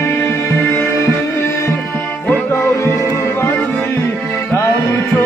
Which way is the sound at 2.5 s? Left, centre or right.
Left.